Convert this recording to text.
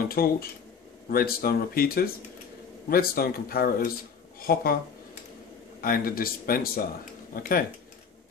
Torch, redstone repeaters, redstone comparators, hopper, and a dispenser. Okay,